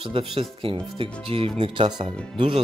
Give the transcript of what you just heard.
Przede wszystkim w tych dziwnych czasach dużo.